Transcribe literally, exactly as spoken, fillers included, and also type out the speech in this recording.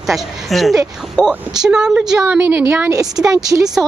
Taş. Evet. Şimdi o Çınarlı Cami'nin, yani eskiden kilise